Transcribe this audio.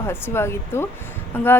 ಹಸಿವಾಗಿತ್ತು. ಹಂಗಾಗಿ.